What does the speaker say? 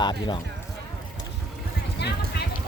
พี่น้อง